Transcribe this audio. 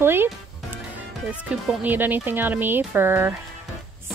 This coop won't need anything out of me for